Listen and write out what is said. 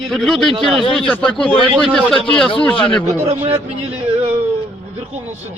Тут люди інтересуються, по якій ти статті осуджений був. Которое мы отменили в Верховном суде.